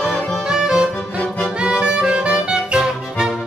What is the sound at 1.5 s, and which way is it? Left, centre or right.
Music, centre.